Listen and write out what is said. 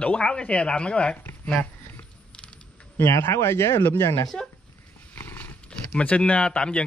Đủ tháo cái xe làm đó các bạn. Nè. Nhà tháo qua ghế lụm dân nè. Mình xin tạm dừng.